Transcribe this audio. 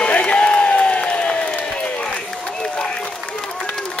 Again!